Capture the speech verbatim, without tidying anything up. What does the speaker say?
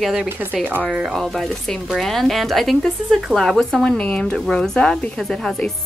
Together because they are all by the same brand. And I think this is a collab with someone named Rosa because it has a